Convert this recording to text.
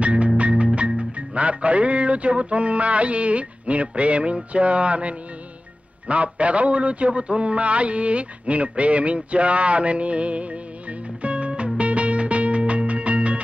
నా కళ్ళు చెబుతున్నాయి నేను ప్రేమించానని, నా పెదవులు చెబుతున్నాయి నేను ప్రేమించానని.